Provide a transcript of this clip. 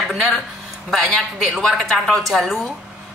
Bener mbaknya di luar kecantol jalu.